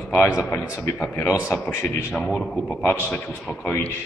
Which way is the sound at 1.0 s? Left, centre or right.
Left.